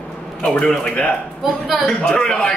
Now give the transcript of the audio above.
Oh, we're doing it like that. Well, we got to doing it like